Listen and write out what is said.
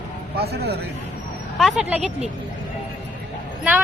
65,000. 65ला घेतली. नाव?